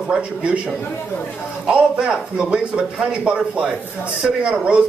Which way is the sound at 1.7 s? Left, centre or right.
Centre.